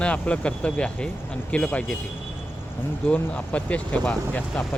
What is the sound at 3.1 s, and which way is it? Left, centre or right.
Speech, centre.